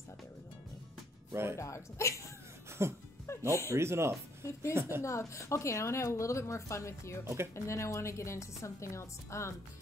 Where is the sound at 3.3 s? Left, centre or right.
Left.